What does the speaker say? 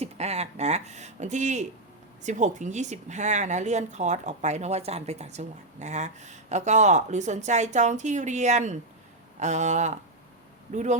25 นะ วันที่ 16 ถึง 25 นะ เลื่อนคอร์สออกไปนะว่าอาจารย์ไปต่างจังหวัดนะคะ แล้วก็หรือสนใจจองที่เรียน ดูดวง